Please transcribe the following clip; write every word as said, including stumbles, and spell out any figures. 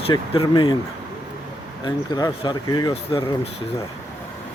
Çektirmeyin. En kral şarkıyı gösteririm size.